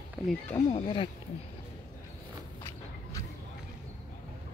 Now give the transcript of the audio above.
Conectamos a ver aquí.